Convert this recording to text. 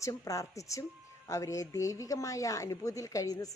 പ്രാർത്ഥിച്ചും അവരെ ദൈവികമായ അനുഭൂതിയിൽ കഴിയുന്ന.